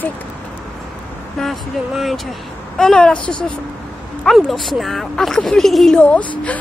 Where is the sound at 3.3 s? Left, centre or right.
Left.